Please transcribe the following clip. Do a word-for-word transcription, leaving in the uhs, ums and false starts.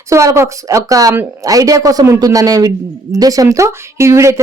So వాళ్ళకు ఒక- ఒక ఐడియా కోసం ఉంటుందనే ఉద్దేశంతో ఈ వీడియో అయితే.